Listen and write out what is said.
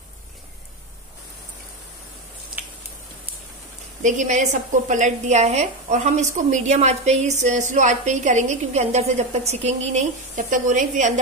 देखिए मैंने सबको पलट दिया है और हम इसको मीडियम आंच पे ही, स्लो आंच पे ही करेंगे, क्योंकि अंदर से जब तक सिकेंगी नहीं, जब तक वो नहीं, फिर अंदर।